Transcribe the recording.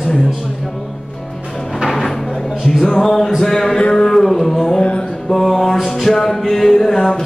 Attention. She's a hometown girl alone at the bar. She tried to get out, but